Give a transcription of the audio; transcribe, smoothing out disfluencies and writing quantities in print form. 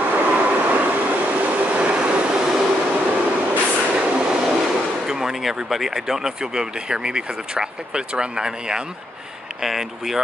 Good morning, everybody. I don't know if you'll be able to hear me because of traffic, but it's around 9 a.m. and we are